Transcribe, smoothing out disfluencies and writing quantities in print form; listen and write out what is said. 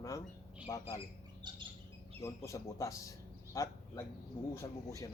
Ng bakal doon po sa butas at nagbuhusan mo po siya.